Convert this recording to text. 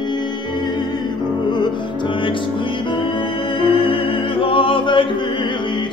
T'exprimer avec vérité.